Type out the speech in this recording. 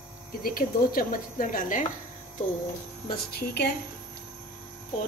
ये देखिए 2 चम्मच इतना डाला है तो बस ठीक है। और